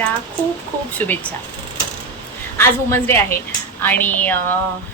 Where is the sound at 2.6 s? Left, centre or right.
Centre.